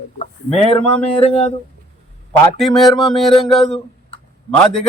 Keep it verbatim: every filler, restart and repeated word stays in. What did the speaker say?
Mayor మా mayor కాదు, party mayor మా మేయరేం కాదు, మా దగ్గర.